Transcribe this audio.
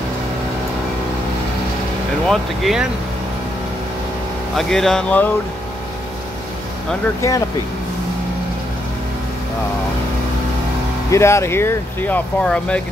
And once again, I get unload under canopy. Get out of here and see how far I make it.